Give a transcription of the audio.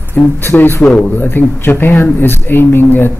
In today's world, I think Japan is aiming at